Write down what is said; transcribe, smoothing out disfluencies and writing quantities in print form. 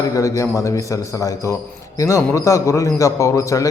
ಗಳಿಗೆ ಮನವಿ ಸಲ್ಲಿಸಲಾಯಿತು. ಇನ್ನು ಮೃತ ಗುರುಲಿಂಗಪ್ಪ ಅವರು.